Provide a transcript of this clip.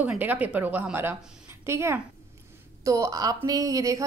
घंटे का पेपर होगा हमारा, ठीक है। तो आपने ये देखा।